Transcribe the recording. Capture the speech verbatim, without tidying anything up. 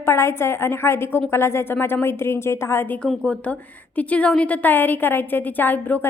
पडायचं आहे आणि हळदी कुंकवाला जायचं. माझ्या मैत्रिणीच्या इथं हळदी कुंकू होतं, तिची जाऊन इथं तयारी करायची आहे, तिची आयब्रो.